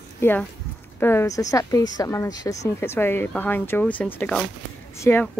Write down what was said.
Yeah, but it was a set piece that managed to sneak its way behind Jules into the goal. So yeah,